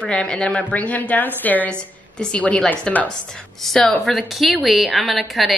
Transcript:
For him, and then I'm going to bring him downstairs to see what he likes the most. So for the kiwi, I'm going to cut it.